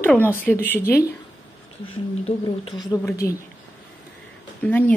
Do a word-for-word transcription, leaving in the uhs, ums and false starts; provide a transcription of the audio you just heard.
Утро у нас следующий день. Уже не доброе утро, уже добрый день. На